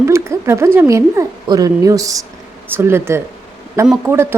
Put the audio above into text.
நம்மளுக்கு பிரபஞ்சம் என்ன ஒரு நியூஸ் சொல்லுது, நம்ம கூட.